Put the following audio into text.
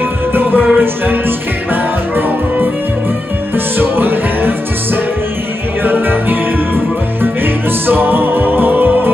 The words just came out wrong. So I have to say I love you in a song.